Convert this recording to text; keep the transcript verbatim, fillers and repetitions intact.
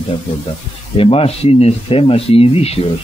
Ταυτότητα. Εμάς είναι θέμα συνειδήσεως.